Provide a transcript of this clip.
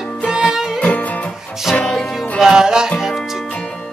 Day. Show you what I have to give.